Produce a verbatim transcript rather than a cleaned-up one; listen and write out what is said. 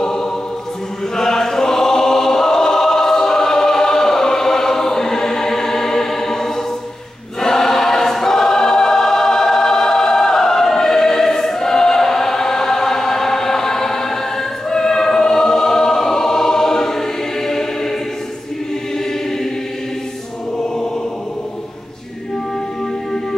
To that.